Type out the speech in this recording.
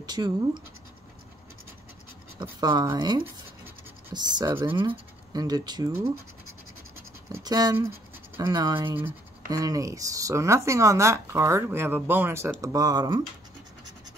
2, a 5, a 7, and a 2, a 10, a 9, and an ace. So nothing on that card. We have a bonus at the bottom.